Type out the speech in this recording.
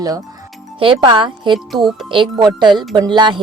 हे पहा, हे तूप एक बॉटल बनलं आहे.